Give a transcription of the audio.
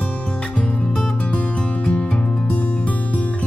(no speech)